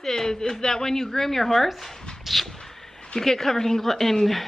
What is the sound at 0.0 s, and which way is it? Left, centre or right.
A woman's voice, centre.